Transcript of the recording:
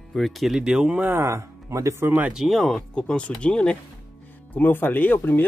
Porque ele deu uma deformadinha, ó. Ficou pansudinho, né? Como eu falei, é o primeiro.